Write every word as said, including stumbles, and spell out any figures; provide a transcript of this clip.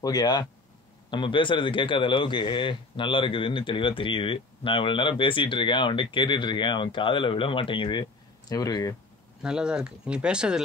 ஓகேயா? நம்ம பேசுறது கேட்காத அளவுக்கு நல்லா இருக்குதுன்னு தெளிவாக தெரியுது. நான் இவ்வளோ நேரம் பேசிகிட்டு இருக்கேன், அவன்கிட்ட கேட்டுட்டு இருக்கேன், அவன் காதில் விழ மாட்டேங்குது. எப்படி இருக்கு? நல்லா தான் இருக்குது. நீ பேசுறது.